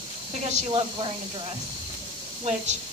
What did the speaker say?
Because she loved wearing a dress, which